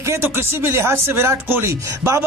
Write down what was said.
तो किसी भी लिहाज से विराट कोहली बाबर।